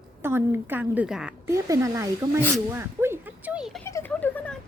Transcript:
ตอนกลางดึกอะเตี้ยเป็นอะไรก็ไม่รู้อะอุ้ยฮัจจุยเขาดูเขานอน